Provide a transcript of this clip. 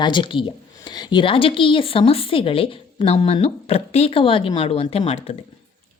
ರಾಜಕೀಯ. ಈ ರಾಜಕೀಯ ಸಮಸ್ಯೆಗಳೇ ನಮ್ಮನ್ನು ಪ್ರತ್ಯೇಕವಾಗಿ ಮಾಡುವಂತೆ ಮಾಡ್ತದೆ.